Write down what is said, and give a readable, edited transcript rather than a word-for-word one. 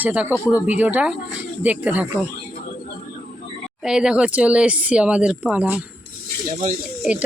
সে থাকো, পুরো ভিডিওটা দেখতে থাকো। এই দেখো চলে এসেছি আমাদের পাড়া। এটা।